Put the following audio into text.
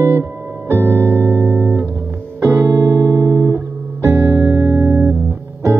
(no speech)